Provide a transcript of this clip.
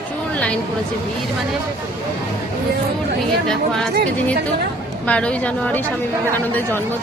প্রচুর লাইন পড়েছে, ভিড় মানে প্রচুর ভিড়। দেখো, আজকে যেহেতু 12ই জানুয়ারি স্বামী বিবেকানন্দের জন্মদিন।